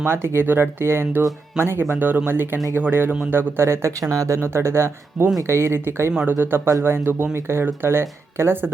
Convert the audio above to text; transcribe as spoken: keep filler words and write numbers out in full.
ಮಾತಿಗೆ ಎದುರಾಡ್ತೀಯಾ ಎಂದು ಮನೆಗೆ ಬಂದವರು ಮಲ್ಲಿ ಕೆನ್ನೆಗೆ ಹೊಡೆಯಲು ಮುಂದಾಗುತ್ತಾರೆ. ತಕ್ಷಣ ಅದನ್ನು ತಡೆದ ಭೂಮಿಕಾ ಈ ರೀತಿ ಕೈ ಮಾಡೋದು ತಪ್ಪಲ್ವಾ ಎಂದು ಭೂಮಿಕಾ ಹೇಳುತ್ತಾಳೆ. ಕೆಲಸದ.